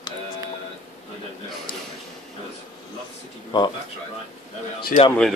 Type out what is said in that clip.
I don't know. I don't actually. Love City Group. What? That's right. There we are. See, I'm going to.